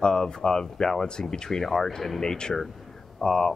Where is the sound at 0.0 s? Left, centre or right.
Left.